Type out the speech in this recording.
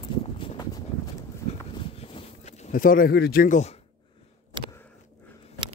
I thought I heard a jingle.